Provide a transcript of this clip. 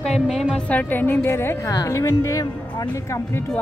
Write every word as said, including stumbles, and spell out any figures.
Ma'am और sir training दे रहे हैं। हाँ। Eleven day only complete हुआ।